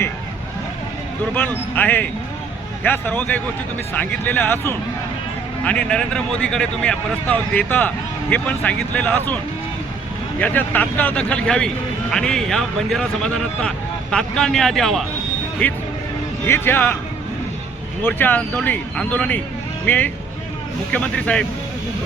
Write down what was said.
दुर्बल आहे. ह्या सर्व काही गोष्टी तुम्ही सांगितलेल्या असून आणि नरेंद्र मोदीकडे तुम्ही प्रस्ताव देता हे पण सांगितलेलं असून याच्या तात्काळ दखल घ्यावी आणि ह्या बंजारा समाजाला तात्काळ न्याय द्यावा, हीच ह्या मोर्चा आंदोलनी मी मुख्यमंत्री साहेब.